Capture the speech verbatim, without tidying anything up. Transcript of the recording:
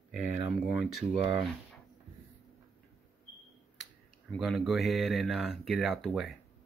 And I'm going to um, I'm gonna go ahead and uh, get it out the way.